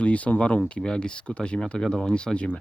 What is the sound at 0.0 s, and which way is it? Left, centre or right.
Speech, left.